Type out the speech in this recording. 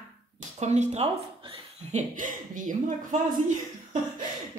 Ich komme nicht drauf. Wie immer quasi.